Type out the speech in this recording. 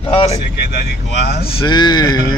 Se quedan igual. Sí.